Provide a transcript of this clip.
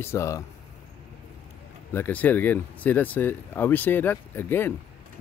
Like I said again, I will say that again.